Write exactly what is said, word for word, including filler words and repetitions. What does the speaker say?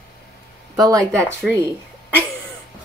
But like that tree.